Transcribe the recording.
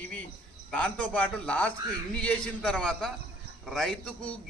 ఇవి దాంతోపాటు లాస్ట్కు ఇన్ని చేసిన తర్వాత రైతుకు.